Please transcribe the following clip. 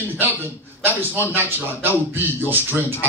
In heaven that is not natural, that will be your strength.